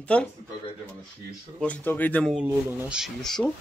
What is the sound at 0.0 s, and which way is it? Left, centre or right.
Speech, centre.